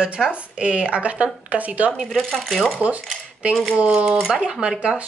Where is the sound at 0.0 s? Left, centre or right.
Right.